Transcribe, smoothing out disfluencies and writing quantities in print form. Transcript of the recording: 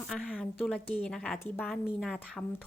อาหารตุรกีนะคะ ที่บ้านมีนาทำ